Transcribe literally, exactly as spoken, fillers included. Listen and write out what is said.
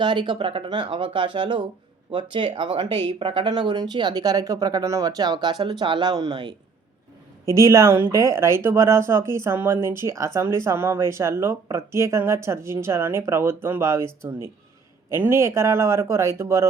అధికారిక ప్రకటన అవకాశాలు వచ్చే అవ అంటే ఈ ప్రకటన గురించి అధికారిక ప్రకటన వచ్చే అవకాశాలు చాలా ఉన్నాయి. ఇది ఇలా ఉంటే రైతు భరోసాకి సంబంధించి అసెంబ్లీ సమావేశాల్లో ప్రత్యేకంగా చర్చించాలని ప్రభుత్వం భావిస్తుంది. ఎన్ని ఎకరాల వరకు రైతు భరోసా?